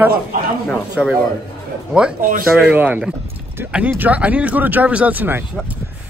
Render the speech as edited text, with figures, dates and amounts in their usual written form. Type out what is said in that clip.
No, Strawberry Blonde. What? Strawberry Blonde. Dude, I need to go to driver's ed tonight.